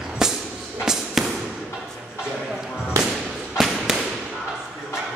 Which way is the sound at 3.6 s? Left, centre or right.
Centre.